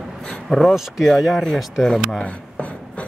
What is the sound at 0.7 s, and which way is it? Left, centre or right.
Speech, centre.